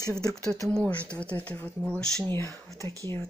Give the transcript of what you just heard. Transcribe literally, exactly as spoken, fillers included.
Если вдруг кто-то может вот этой вот малышне вот такие вот.